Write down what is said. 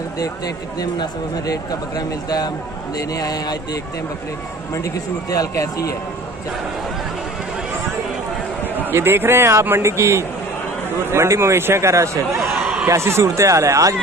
देखते हैं कितने मुनासिब में रेट का बकरा मिलता है। हम लेने आए हैं आज, देखते हैं बकरे मंडी की सूरत हाल कैसी है। ये देख रहे हैं आप मंडी मवेशियाँ का रश है, कैसी सूरत हाल है आज।